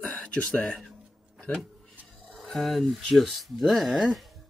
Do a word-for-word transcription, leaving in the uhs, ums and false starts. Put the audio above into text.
Just there. Okay, and just there.